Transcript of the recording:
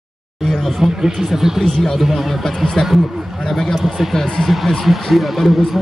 Et Franck Conti, ça fait plaisir de voir Patrice Lacou à la bagarre pour cette sixième place qui malheureusement.